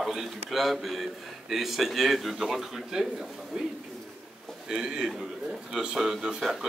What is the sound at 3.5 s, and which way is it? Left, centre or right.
Speech, centre.